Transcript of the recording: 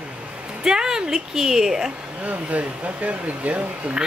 Damn, Licky. No, I'm telling you,